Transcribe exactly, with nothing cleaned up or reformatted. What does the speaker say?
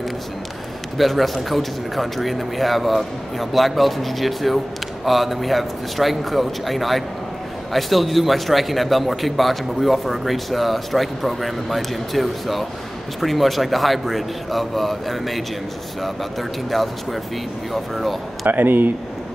And the best wrestling coaches in the country. And then we have uh, you know, black belts in jiu-jitsu. Uh, then we have the striking coach. I, you know, I I still do my striking at Bellmore Kickboxing, but we offer a great uh, striking program at my gym too. So it's pretty much like the hybrid of uh, M M A gyms. It's uh, about thirteen thousand square feet, and we offer it all. Uh, any